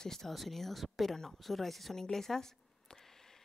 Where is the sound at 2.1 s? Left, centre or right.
Centre.